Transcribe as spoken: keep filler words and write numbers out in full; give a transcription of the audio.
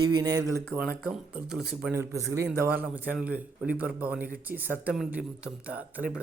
TV நேயர்களுக்கு வணக்கம். திருத்துளசி பணியில் பேசுகிறேன். இந்த வாரம் நம்ம சேனலில் ஒளிபரப்பாகும் நிகழ்ச்சி சத்தமின்றி முத்தம் தா திரைப்பட.